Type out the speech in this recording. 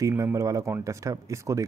3 member वाला contest है। अब इसको देख।